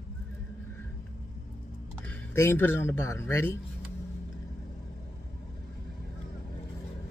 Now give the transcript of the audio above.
They ain't put it on the bottom. Ready?